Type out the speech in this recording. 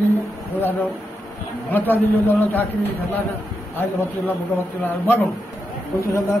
ମାତା ଦିନ ଚାକିରି ସେଲାନା ଆୟଦ ଭକ୍ତିଲା, ମୁଗ ଭକ୍ତିଲା, ବାଗୁ।